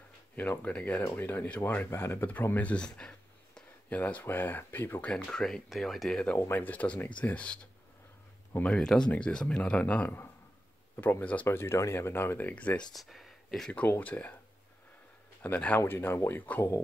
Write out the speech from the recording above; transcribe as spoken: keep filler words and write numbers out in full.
You're not gonna get it, or you don't need to worry about it. But the problem is, is you know, that's where people can create the idea that, oh, maybe this doesn't exist. Or maybe it doesn't exist. I mean, I don't know. The problem is, I suppose you'd only ever know that it exists if you caught it. And then how would you know what you caught?